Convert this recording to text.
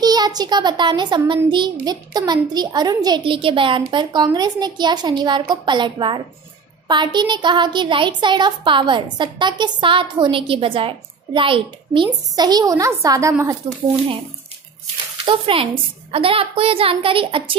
की याचिका बताने संबंधी वित्त मंत्री अरुण जेटली के बयान पर कांग्रेस ने किया शनिवार को पलटवार। पार्टी ने कहा कि right side of power, सत्ता के साथ होने की बजाय राइट मीन्स सही होना ज़्यादा महत्वपूर्ण है। तो फ्रेंड्स, अगर आपको यह जानकारी अच्छी